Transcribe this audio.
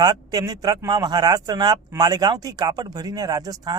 તેમની ટ્રકમાં મહારાષ્ટ્રના માલેગાંવથી કાપડ ભરીને રાજસ્થાન.